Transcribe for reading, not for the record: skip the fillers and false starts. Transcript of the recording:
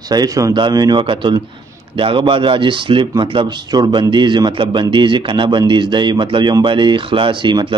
صحیح شو، دا مې وکتل. د هغه بعد راځي sleep، مطلب څوړ بندیږي، مطلب بندیږي که نه بندیږي دی، مطلب یو موبایل خلاص، مطلب.